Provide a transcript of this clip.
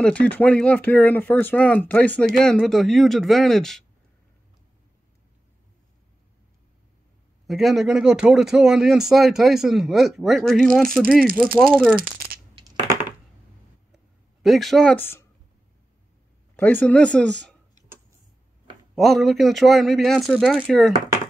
To 2:20 left here in the first round. Tyson again with a huge advantage. Again, they're going to go toe-to-toe on the inside. Tyson, right where he wants to be with Wilder. Big shots. Tyson misses. Wilder looking to try and maybe answer back here.